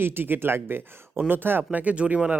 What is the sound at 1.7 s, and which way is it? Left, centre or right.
Speech, right.